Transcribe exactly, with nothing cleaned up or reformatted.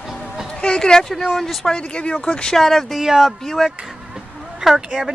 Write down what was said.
Hey, good afternoon. Just wanted to give you a quick shot of the uh, Buick Park Avenue.